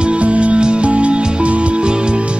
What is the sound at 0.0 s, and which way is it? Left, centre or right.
Music, right.